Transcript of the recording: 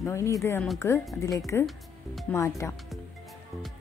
ഇനി ഇത് നമുക്ക് അതിലേക്ക് മാറ്റാം.